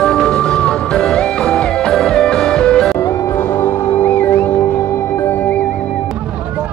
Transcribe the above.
(no speech)